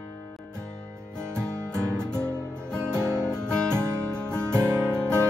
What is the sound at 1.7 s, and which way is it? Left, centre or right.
Music, centre.